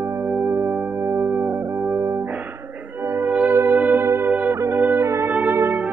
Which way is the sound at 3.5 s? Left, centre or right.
Right.